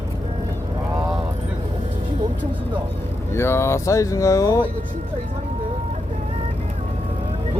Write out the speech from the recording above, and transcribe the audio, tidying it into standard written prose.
아, 드래그 엄청 힘 엄청 쓴다. 이야, 사이즈인가요? 아, 이거 진짜 이상인데.